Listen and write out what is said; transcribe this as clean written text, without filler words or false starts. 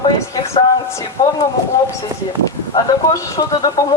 Європейських санкцій в повному обсязі, а також щодо допомоги.